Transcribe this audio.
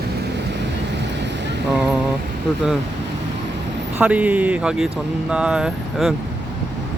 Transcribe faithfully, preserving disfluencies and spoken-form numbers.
어, 어쨌든 파리 가기 전날은.